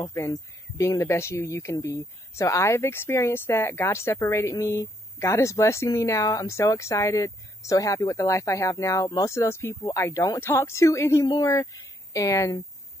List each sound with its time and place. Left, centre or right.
0.0 s speech: left
9.3 s speech: left
9.8 s speech: left